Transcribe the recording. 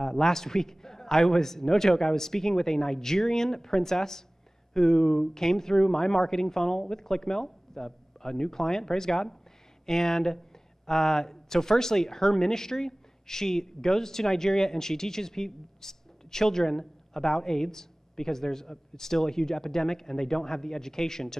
Last week, I was, no joke, I was speaking with a Nigerian princess who came through my marketing funnel with ClickMill, a new client, praise God. And so firstly, her ministry, she goes to Nigeria and she teaches children about AIDS because there's still a huge epidemic and they don't have the education to